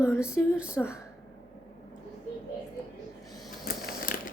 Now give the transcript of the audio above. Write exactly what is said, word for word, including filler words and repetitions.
Allah'ını seviyorsa.